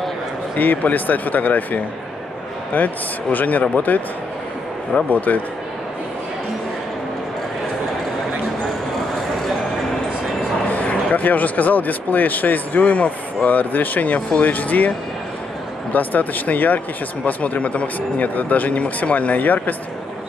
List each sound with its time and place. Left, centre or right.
0.6 s speech: left
5.1 s speech: left
10.7 s speech: left
15.9 s speech: left